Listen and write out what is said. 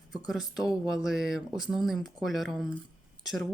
Використовували основним кольором червоний.